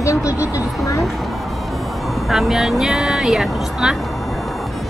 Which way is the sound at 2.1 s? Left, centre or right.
Centre.